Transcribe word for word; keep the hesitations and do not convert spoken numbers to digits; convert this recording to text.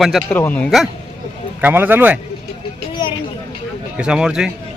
पंच्याहत्तर होऊन का? कामाला चालू आहे? हे समोरचे?